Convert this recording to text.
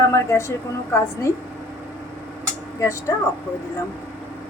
আমার গ্যাসের কোনো কাজ নেই, গ্যাসটা অফ করে দিলাম।